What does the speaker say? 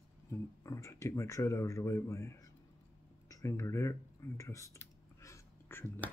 And I'm going to keep my thread out of the way with my finger there and just trim that.